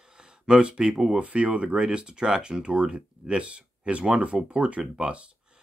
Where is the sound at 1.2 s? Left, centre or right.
Right.